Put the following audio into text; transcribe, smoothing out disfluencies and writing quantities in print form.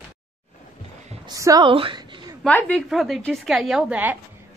So, my big brother just got yelled at.